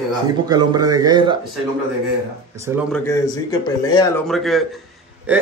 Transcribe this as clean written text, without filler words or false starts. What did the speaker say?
Sí, porque el hombre de guerra. Es el hombre de guerra. Es el hombre que sí, que pelea, el hombre que...